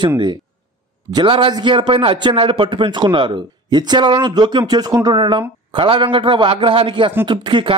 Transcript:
జిల్లా రాజకీయాలపైన అచ్చెన్నాయుడు పట్టు పెంచుకున్నారు. ఎచ్చెర్లను జోక్యం చేసుకుంటుండడం కళా వెంకట్రావు ఆగ్రహానికి, అసంతృప్తికి.